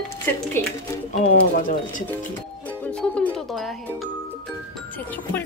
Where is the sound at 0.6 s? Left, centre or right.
Centre.